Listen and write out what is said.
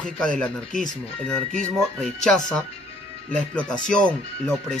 Del anarquismo. El anarquismo rechaza la explotación, la opresión.